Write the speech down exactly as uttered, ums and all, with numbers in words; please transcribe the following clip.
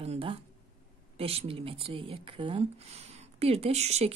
beş milimetreye yakın. Bir de şu şekilde.